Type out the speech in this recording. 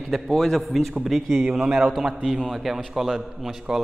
Depois eu vim descobrir que o nome era Automatismo, que é uma escola.